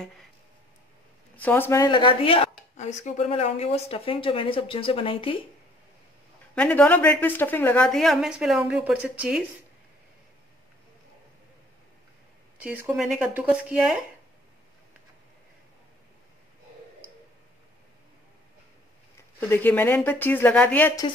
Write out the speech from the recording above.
Sauce मैंने लगा दिया। अब इसके ऊपर मैं लगाऊंगी वो स्टफिंग जो मैंने सब्जियों से बनाई थी। मैंने दोनों ब्रेड पे स्टफिंग लगा दी है। अब मैं इस पे लगाऊंगी ऊपर से चीज़। चीज़ को मैंने कद्दूकस किया है। तो देखिए मैंने इन पर चीज़ लगा दिया है अच्छे से।